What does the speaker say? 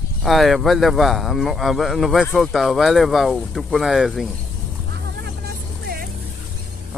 Ah, é, vai levar, não vai soltar, vai levar o tucunaézinho.